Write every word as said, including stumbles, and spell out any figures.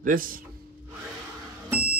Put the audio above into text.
This.